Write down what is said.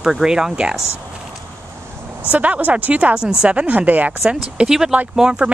Great on gas. So that was our 2007 Hyundai Accent. If you would like more information,